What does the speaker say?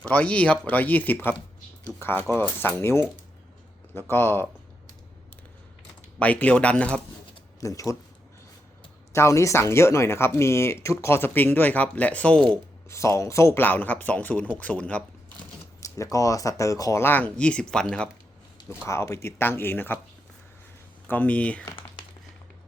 120ครับ120ครับ ลูกค้าก็สั่งนิ้ว แล้วก็ ใบเกลียวดันนะครับหนึ่งชุด เจ้านี้สั่งเยอะหน่อยนะครับ มีชุดคอสปริงด้วยครับ และโซ่ 2 โซ่เปล่านะครับ 2060 ครับ แล้วก็สเตอร์คอล่าง 20 ฟันนะครับ ลูกค้าเอาไปติดตั้งเองนะครับ ก็มี